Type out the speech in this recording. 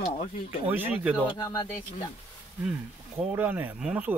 美味しいけど。ごちそうさまでした。うん、これはね、ものすごい。